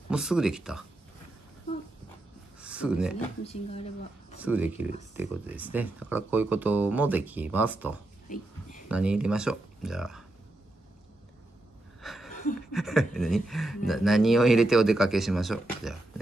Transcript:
もうすぐできた。すぐね。ミシンがあれば。すぐできるっていうことですね。だからこういうこともできますと。はい。何入れましょう。じゃあ。何を入れてお出かけしましょう。じゃあ。